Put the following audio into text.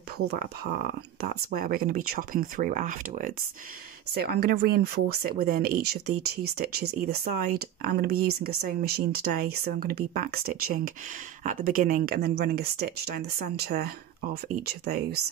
Pull that apart. That's where we're going to be chopping through afterwards. So I'm going to reinforce it within each of the two stitches either side. I'm going to be using a sewing machine today, so I'm going to be backstitching at the beginning and then running a stitch down the centre of each of those.